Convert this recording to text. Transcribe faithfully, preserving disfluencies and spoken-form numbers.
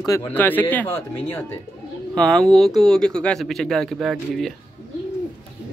कैसे क्या हाथ में नहीं आते। हाँ वो तो वो देखो कैसे पीछे डाल के बैठ गई है।